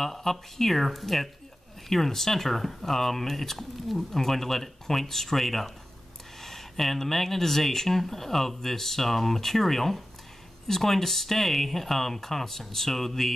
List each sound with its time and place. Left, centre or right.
0.0 s speech: centre